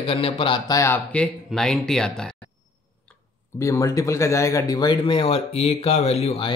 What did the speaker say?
करने पर आता है आपके 90 आता है। अब ये मल्टीपल का जाएगा डिवाइड में और ए का वैल्यू आएगा।